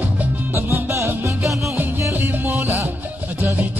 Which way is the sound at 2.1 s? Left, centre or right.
Right.